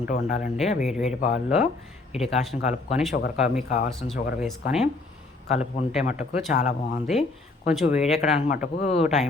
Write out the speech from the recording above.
ఉండాలండి. వేడి వేడి పాల్లో ఈ డికాషన్ కలుపుకొని షుగర్ మీకు కావాల్సిన షుగర్ వేసుకొని కలుపుకుంటే మటుకు చాలా బాగుంది. కొంచెం వేడెక్కడానికి మటుకు టైం.